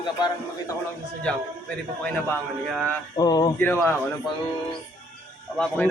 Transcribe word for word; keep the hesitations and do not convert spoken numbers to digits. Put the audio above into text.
Parang makita ko lang siya sa junk, pwede pa pakinabangan. Kaya Oo. ginawa ko ng pang papakinabangan.